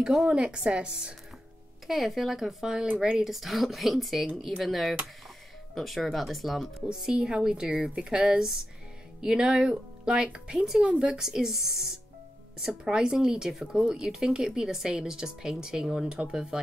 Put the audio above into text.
Gone excess. Okay, I feel like I'm finally ready to start painting, even though I'm not sure about this lump. We'll see how we do because, you know, like painting on books is surprisingly difficult. You'd think it'd be the same as just painting on top of